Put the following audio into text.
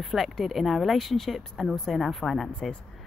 Reflected in our relationships and also in our finances.